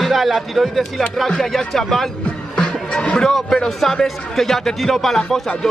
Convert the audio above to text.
La tiroides y la tráquea ya, chaval. Bro, pero sabes que ya te tiro pa' la fosa. Yo.